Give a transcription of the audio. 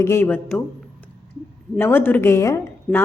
ಇವತ್ತು ನವದುರ್ಗೆಯ.